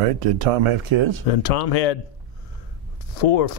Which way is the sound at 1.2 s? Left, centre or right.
Left.